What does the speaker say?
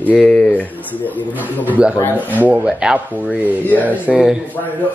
Yeah. You see that? Yeah, be like a more of an apple red, you know what I'm saying?